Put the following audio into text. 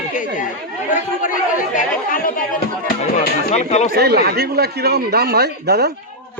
বিশাল কালো। এই লাঠিগুলা কিরকম দাম ভাই দাদা?